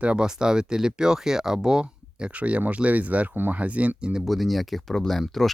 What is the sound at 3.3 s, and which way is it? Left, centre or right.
Speech, right.